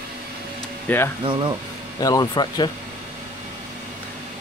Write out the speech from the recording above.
Yeah. No. Hairline fracture.